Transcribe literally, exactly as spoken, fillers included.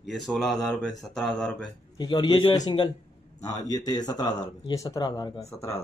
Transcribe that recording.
ये सोलह हजार रुपये, सत्रह हजार रुपये। ठीक है। और ये जो है सिंगल? हाँ, ये सत्रह हजार रुपये। ये सत्रह हजार का। सत्रह।